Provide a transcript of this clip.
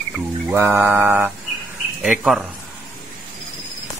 Dua ekor.